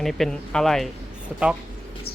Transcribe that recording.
อันนี้เป็นอะไหล่สต็อก